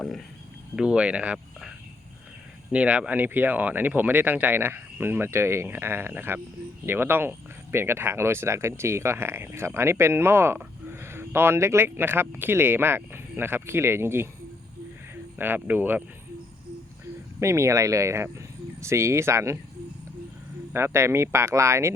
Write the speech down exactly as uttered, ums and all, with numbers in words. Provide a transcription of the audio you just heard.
ด้วยนะครับ นี่นะครับ อันนี้เพี้ยอ่อน อันนี้ผมไม่ได้ตั้งใจนะ มันมาเจอเองอ่านะครับ เดี๋ยวก็ต้องเปลี่ยนกระถางโรยสตาร์เกิลจีก็หายนะครับ อันนี้เป็นหม้อ ตอนเล็กๆนะครับ ขี้เหร่มากนะครับ ขี้เหร่จริงๆนะครับ ดูครับ ไม่มีอะไรเลยนะครับ สีสัน นะแต่มีปากลายนิด